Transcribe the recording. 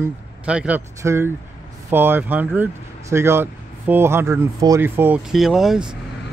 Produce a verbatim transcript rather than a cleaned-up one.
Take it up to two five hundred. So you got four hundred and forty-four kilos.